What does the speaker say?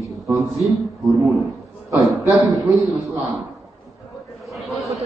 تنظيم هرموني. طيب ده بيبقى مين اللي مسؤول عنه؟